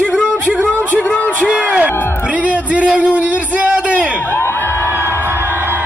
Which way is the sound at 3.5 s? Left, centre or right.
Right.